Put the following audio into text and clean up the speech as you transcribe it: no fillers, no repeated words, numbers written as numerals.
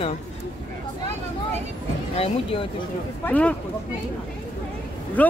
А ему делать еще. Ну,